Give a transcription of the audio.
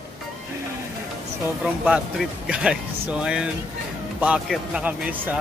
Sobrang bad trip, guys. So ngayon, paakyat na kami sa